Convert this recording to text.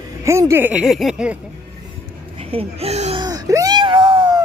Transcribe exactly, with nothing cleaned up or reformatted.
Hindi. Rimo!